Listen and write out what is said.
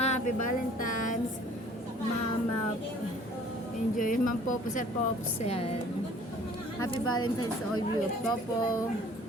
Happy Valentine's. Mama, enjoy. Ma'am Popo, Sir Pops. Yan. Happy Valentine's to all you. Popo.